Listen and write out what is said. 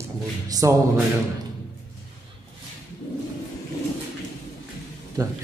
Сауна, наверное. Так.